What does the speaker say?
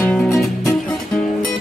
(no speech)